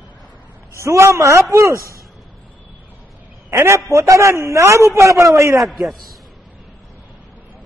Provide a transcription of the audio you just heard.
સુવા મહાપુરુષ, એને પોતાના નામ ઉપર પણ વૈરાગ્ય છે.